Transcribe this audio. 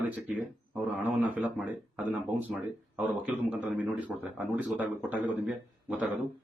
ಚೆಕ್ಕಿಗೆ ಅವರ ಹಣವನ್ನು ಫಿಲಪ್ ಮಾಡಿ, ಅದನ್ನ ಬೌನ್ಸ್ ಮಾಡಿ, ಅವರ ವಕೀಲರ ಮುಖಾಂತರ ನಿಮಗೆ ನೋಟಿಸ್ ಕೊಡ್ತಾರೆ. ಆ ನೋಟಿಸ್ ಕೊಟ್ಟಾಗಲೇ ನಿಮಗೆ ಗೊತ್ತಾಗೋದು.